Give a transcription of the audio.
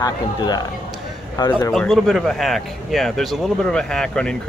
Hack into that. How does that work? A little bit of a hack. Yeah, there's a little bit of a hack on increasing.